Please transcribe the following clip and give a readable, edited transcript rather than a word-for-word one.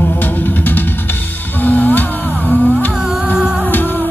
(no speech)